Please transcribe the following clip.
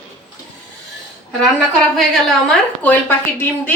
রান্না করা হয়ে গেল আমার কোয়েল পাখির ডিম দিয়ে।